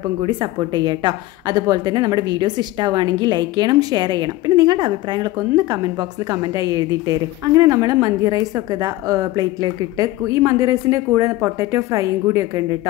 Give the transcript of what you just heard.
കൂടി സപ്പോർട്ട് ചെയ്യുക കേട്ടോ. അതുപോലെ തന്നെ നമ്മുടെ വീഡിയോസ് ഇഷ്ടമാവുകയാണെങ്കിൽ ലൈക്ക് ചെയ്യണം, ഷെയർ ചെയ്യണം. പിന്നെ നിങ്ങളുടെ അഭിപ്രായങ്ങളൊക്കെ ഒന്ന് കമൻറ്റ് ബോക്സിൽ കമൻറ്റായി എഴുതിയിട്ടേര്. അങ്ങനെ നമ്മൾ മന്തി റൈസൊക്കെ ഇതാ പ്ലേറ്റിലേക്ക് ഇട്ട്, ഈ മന്തി റൈസിന്റെ കൂടെ പൊട്ടറ്റോ ഫ്രൈയും കൂടിയൊക്കെ ഉണ്ട് കേട്ടോ.